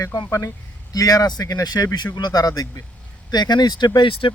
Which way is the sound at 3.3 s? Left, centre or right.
Left.